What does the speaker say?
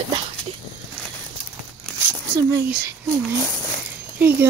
It's amazing. Anyway, here you go.